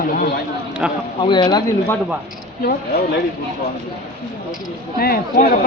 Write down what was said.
அவங்க எல்லாத்தையும் நிப்பாட்டுப்பா.